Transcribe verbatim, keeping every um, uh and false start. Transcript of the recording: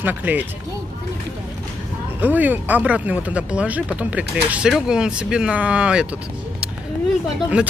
Наклеить. Ну и обратно его тогда положи, потом приклеишь. Серега он себе на этот, на